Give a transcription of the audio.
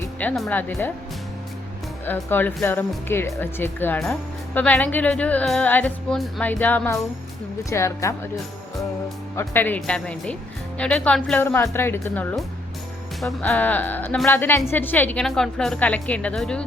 ഇട്ട് നമ്മളതിൽ കോളിഫ്ലവർ മുക്കി വെച്ചേക്കുകയാണ്. അപ്പോൾ വേണമെങ്കിൽ ഒരു അര സ്പൂൺ മൈദാമാവും നമുക്ക് ചേർക്കാം, ഒരു ഒട്ടൽ കിട്ടാൻ വേണ്ടി. ഇവിടെ കോൺഫ്ലവർ മാത്രമേ എടുക്കുന്നുള്ളൂ. അപ്പം നമ്മളതിനനുസരിച്ചായിരിക്കണം കോൺഫ്ലവർ കലക്കേണ്ടത്. ഒരു